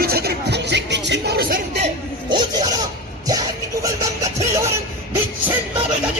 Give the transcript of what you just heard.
저들은 평생 미친 마음으로 사는데 오직 하나 대한민국을 망가뜨리려고 하는 미친 마음을 가지고.